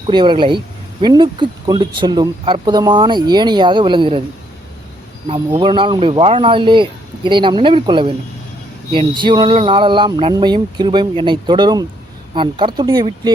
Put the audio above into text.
குரியவர்களை விண்ணுக்கு கொண்டு செல்லும் அற்புதமான ஏணியாக விளங்குகிறது. நாம் ஒவ்வொரு நாளும் நம்முடைய வாழ்நாளிலே இதை நாம் நினைவில் கொள்ள வேண்டும். என் ஜீவனுள்ள நாளெல்லாம் நன்மையும் கிருபையும் என்னை தொடரும். நான் கர்த்தருடைய வீட்டிலே.